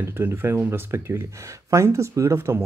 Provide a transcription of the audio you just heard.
And 25 ohm respectively. Find the speed of the